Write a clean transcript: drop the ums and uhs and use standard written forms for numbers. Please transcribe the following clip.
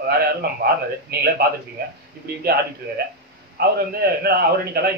வேறு யாரும் நம்ம வார்னர், நீங்களே பார்த்துருப்பீங்க, இப்படி இப்படி ஆடிட்டு இருக்காரு. அவர் வந்து என்னடா அவர் இன்னைக்கு.